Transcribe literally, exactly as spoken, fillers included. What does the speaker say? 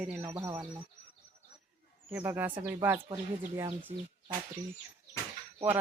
बहिणींनो, भावांनो, हे बघा, सगळी बाज पण भिजली आमची रात्री. पोरा.